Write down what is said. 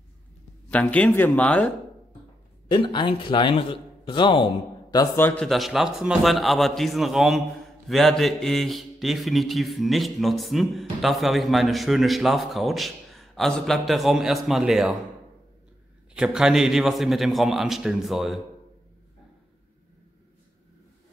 Dann gehen wir mal in einen kleinen Raum. Das sollte das Schlafzimmer sein, aber diesen Raum werde ich definitiv nicht nutzen. Dafür habe ich meine schöne Schlafcouch. Also bleibt der Raum erstmal leer. Ich habe keine Idee, was ich mit dem Raum anstellen soll.